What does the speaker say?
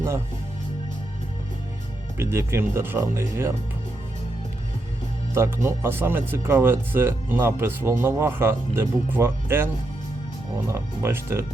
Під яким державний герб. Так, ну а саме цікаве — це напис Волноваха, де буква Н. Вона, бачите,